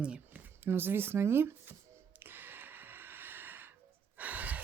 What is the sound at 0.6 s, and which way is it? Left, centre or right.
Speech, right.